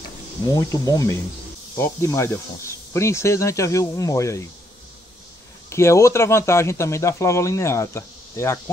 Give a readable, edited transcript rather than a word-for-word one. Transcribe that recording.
Muito bom mesmo. Top demais, Delfonso. Princesa, a gente já viu um mói aí. Que é outra vantagem também da Flavolineata. É a